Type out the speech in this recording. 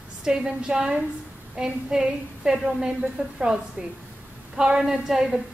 Stephen Jones, MP, Federal Member for Throsby. Coroner David